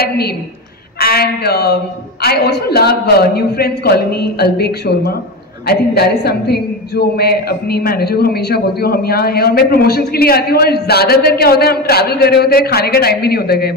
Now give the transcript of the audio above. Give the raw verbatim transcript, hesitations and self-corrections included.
Meme. And um, I also love uh, New Friends Colony Albaik Shawarma. I think that is something जो मैं अपनी manager को हमेशा बोलती हूँ, हम यहाँ हैं और मैं प्रमोशंस के लिए आती हूँ और ज़्यादातर क्या होता है, हम ट्रैवल कर रहे होते हैं, खाने का टाइम भी नहीं होता कई।